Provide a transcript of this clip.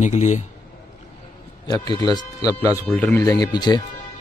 के लिए आपके ग्लास होल्डर मिल जाएंगे पीछे।